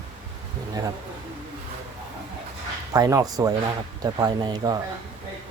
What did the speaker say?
นี่นะครับ ภายนอกสวยนะครับ แต่ภายในก็